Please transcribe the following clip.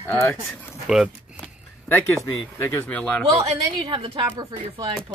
But that gives me a lot of hope. And then you'd have the topper for your flagpole.